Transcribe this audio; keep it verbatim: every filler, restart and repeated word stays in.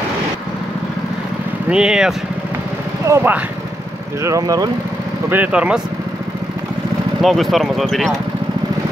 Нет. Опа! Держи ровно руль. Убери тормоз. Ногу с тормоза убери.